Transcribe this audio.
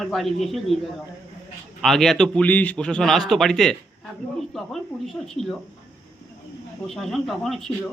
বাড়িতে এসে নিয়ে গেল। আগে এত পুলিশ প্রশাসন আসতো বাড়িতে? হ্যাঁ, পুলিশ তখন পুলিশও ছিল, প্রশাসন তখনও ছিল।